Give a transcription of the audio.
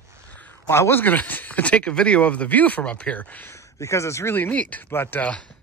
Well, I was going to take a video of the view from up here because it's really neat, but